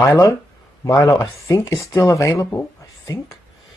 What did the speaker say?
Milo, I think, is still available. I think.